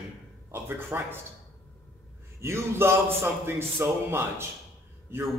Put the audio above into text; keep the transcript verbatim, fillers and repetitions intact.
Of the Christ. You love something so much, you're